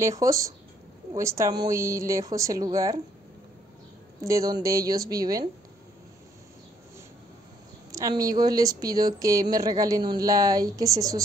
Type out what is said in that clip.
Lejos o está muy lejos el lugar de donde ellos viven. Amigos, les pido que me regalen un like, que se suscriban.